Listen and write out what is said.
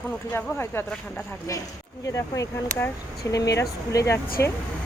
এখন উঠে যাবো, হয়তো এতটা ঠান্ডা থাকবে না। যে দেখো এখানকার ছেলেমেয়েরা স্কুলে যাচ্ছে।